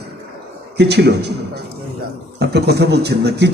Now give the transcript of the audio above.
কি ছিল? আপনি কথা বলছেন না, কি?